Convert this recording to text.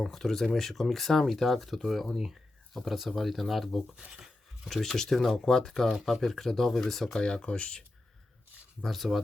Który zajmuje się komiksami, tak? To tu oni opracowali ten artbook. Oczywiście sztywna okładka, papier kredowy, wysoka jakość. Bardzo ładny.